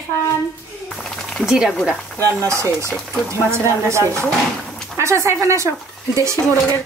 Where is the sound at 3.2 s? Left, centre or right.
Right.